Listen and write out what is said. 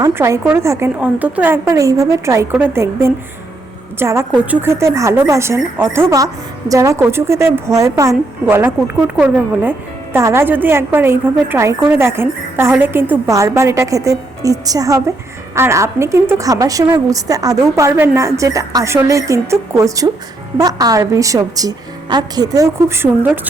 Try করে থাকেন, অন্তত একবার এইভাবে ট্রাই করে দেখবেন। যারা কচু খেতে ভালোবাসেন অথবা যারা কচু খেতে ভয় পান গলা কুটকুট করবে বলে, তারা যদি একবার এইভাবে ট্রাই করে দেখেন তাহলে কিন্তু বারবার এটা খেতে ইচ্ছা হবে। আর আপনি কিন্তু খাবার সময় বুঝতে আদৌ পারবেন না যেটা আসলেই কিন্তু কচু বা আরবি সবজি। আর খেতেও খুব সুন্দর।